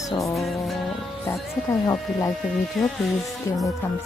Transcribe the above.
So that's it. I hope you like the video. Please give me thumbs